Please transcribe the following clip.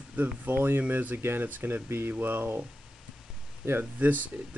The volume is, again, it's going to be, well, yeah, this